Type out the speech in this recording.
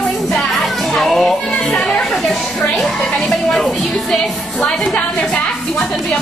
That center for their strength. If anybody wants to use this, lie them down on their backs. You want them to be able